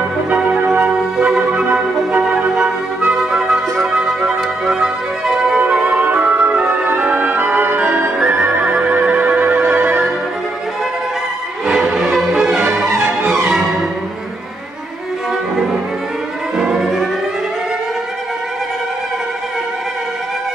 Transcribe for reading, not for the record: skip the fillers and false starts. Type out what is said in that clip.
(no speech)